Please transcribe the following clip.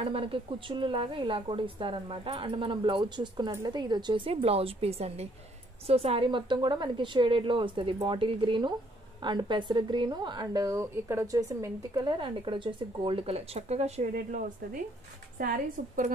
And మనకి కుచ్చుళ్ళు లాగా ఇలా కూడా ఇస్తారనమాట. అండ్ మనం బ్లౌజ్ చూసుకున్నట్లయితే ఇది వచ్చేసి బ్లౌజ్ పీస్ అండి. సో శారీ మొత్తం కూడా మనకి షేడెడ్లో వస్తుంది. Bottle green and పెసర గ్రీను అండ్ ఇక్కడ వచ్చేసి మెంతి కలర్ అండ్ ఇక్కడ వచ్చేసి గోల్డ్ కలర్, చక్కగా షేడెడ్లో వస్తుంది. శారీ సూపర్గా.